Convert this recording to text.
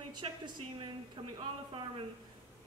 Check the semen coming on the farm and